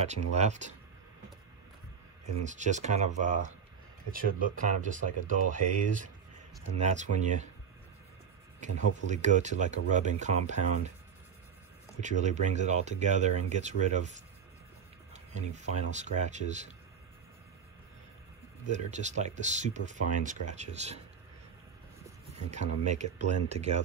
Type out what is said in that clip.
Scratching left, and it's just kind of it should look kind of just like a dull haze, and that's when you can hopefully go to like a rubbing compound, which really brings it all together and gets rid of any final scratches that are just like the super fine scratches, and kind of make it blend together.